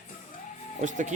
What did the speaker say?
Ось такі.